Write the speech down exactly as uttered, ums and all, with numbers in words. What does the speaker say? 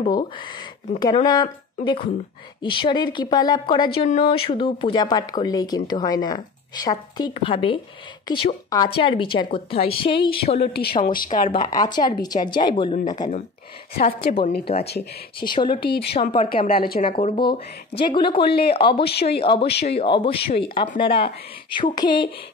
কেননা দেখুন, ঈশ্বরের কৃপা লাভ করার জন্য শুধু পূজা পাঠ করলেই কিন্তু হয় না, সাত্ত্বিকভাবে কিছু আচার বিচার করতে হয়। সেই ষোলোটি সংস্কার বা আচার বিচার যাই বলুন না কেন, শাস্ত্রে বর্ণিত আছে। সে ষোলোটির সম্পর্কে আমরা আলোচনা করব, যেগুলো করলে অবশ্যই অবশ্যই অবশ্যই আপনারা সুখে।